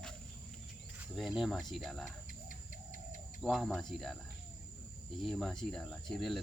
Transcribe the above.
ဆံပင်ထဲမှာရှိတာလား၊သွားမှာရှိတာလား၊အရေမှာရှိတာလား၊ခြေသေးလက်။